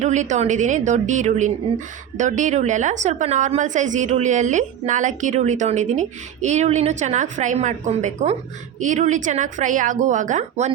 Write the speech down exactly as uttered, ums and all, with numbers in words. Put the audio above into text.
ಈರುಳ್ಳಿ ತೊಗೊಂಡಿದ್ದೀನಿ, ದೊಡ್ಡ ಈರುಳ್ಳಿ, ದೊಡ್ಡ ಈರುಳ್ಳಿ ಅಲ್ಲ, ಸ್ವಲ್ಪ ನಾರ್ಮಲ್ ಸೈಜ್ ಈರುಳ್ಳಿಯಲ್ಲಿ ನಾಲ್ಕು ಈರುಳ್ಳಿ ತೊಗೊಂಡಿದ್ದೀನಿ. ಈರುಳ್ಳಿನೂ ಚೆನ್ನಾಗಿ ಫ್ರೈ ಮಾಡ್ಕೊಬೇಕು. ಈರುಳ್ಳಿ ಚೆನ್ನಾಗಿ ಫ್ರೈ ಆಗುವಾಗ ಒಂದು.